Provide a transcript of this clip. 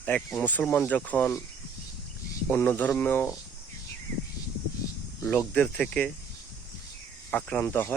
এক মুসলমান যখন অন্য ধর্মীয় লোকদের থেকে আক্রান্ত হয়।